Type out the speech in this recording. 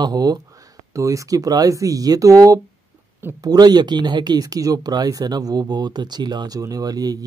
हो। तो इसकी प्राइस ये तो पूरा यकीन है कि इसकी जो प्राइस है ना वो बहुत अच्छी लॉन्च होने वाली है।